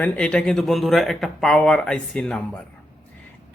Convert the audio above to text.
এটা কিন্তু বন্ধুরা একটা পাওয়ার আইসি নাম্বার।